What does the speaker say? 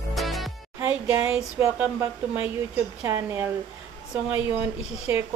Hi guys! Welcome back to my YouTube channel. So ngayon, isi-share ko